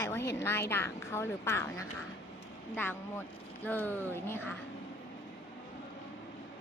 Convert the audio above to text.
ว่าเห็นลายด่างเขาหรือเปล่านะคะ ด่างหมดเลยนี่ค่ะ